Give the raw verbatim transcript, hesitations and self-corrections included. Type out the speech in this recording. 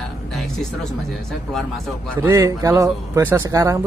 Nggak eksis terus, Mas, ya. Saya keluar masuk, keluar masuk, keluar Jadi kalau masuk. Bahasa sekarang.